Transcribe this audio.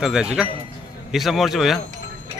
तर द्यायची का ही समोरची भैया?